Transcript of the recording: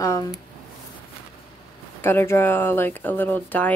Gotta draw like a little